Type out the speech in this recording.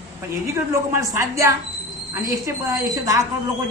पण एज्युकेटेड लोक मला साथ द्या आणि 110 करोड लोक.